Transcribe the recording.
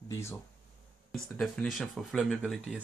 Diesel. The definition for flammability is